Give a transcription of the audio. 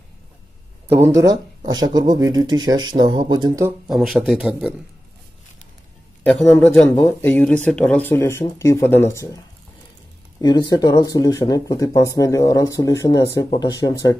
তো বন্ধুরা, আশা করব ভিডিওটি শেষ না হওয়া পর্যন্ত আমার সাথেই থাকবেন। এখন আমরা জানব এই ইউরিসেট অরাল সলিউশন কি উপাদান আছে। ইউরিসেট অরাল সলিউশনে প্রতি 5 মিলি অরাল সলিউশনে আছে পটাশিয়াম।